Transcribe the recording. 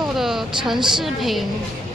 的陈世平。